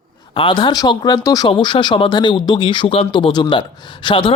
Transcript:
আধার সংক্রান্ত সমস্যা সমাধানে উদ্যোগী সুকান্ত মজুমদার। সাধারণ।